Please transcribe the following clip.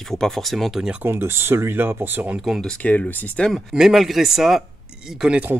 Il faut pas forcément tenir compte de celui-là pour se rendre compte de ce qu'est le système. Mais malgré ça, ils connaîtront